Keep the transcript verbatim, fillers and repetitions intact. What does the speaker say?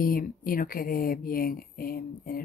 Y, y nos quede bien en, en el